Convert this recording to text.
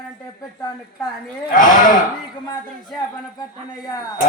అంటే పెట్టాను కానీ నీకు మాత్రం చేపను పెట్టనయ్యా.